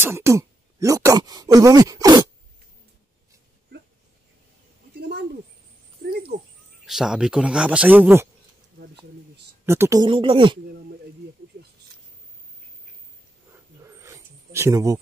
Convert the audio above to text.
Santum, Lokam, Ulbami. Tinamaan bro. Rinig ko. Sabi ko na nga ba sa'yo bro. Grabe si Ramirez. Natutulog lang eh. May idea po siya. Sinubukan.